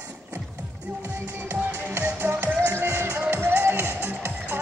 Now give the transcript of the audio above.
You make me burning, yes, I'm burning away.